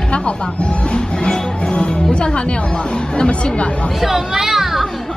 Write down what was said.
还好吧，不像他那样吧，那么性感吧。什么呀？